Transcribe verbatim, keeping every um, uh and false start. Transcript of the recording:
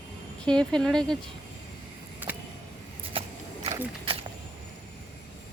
খেয়ে ফেলে রেখেছি।